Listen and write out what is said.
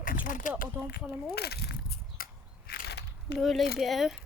İçeride adam falan olmasın? Böyle bir ev.